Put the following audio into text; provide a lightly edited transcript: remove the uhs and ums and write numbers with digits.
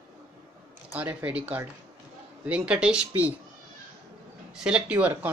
RFID card. Venkatesh P. Select your.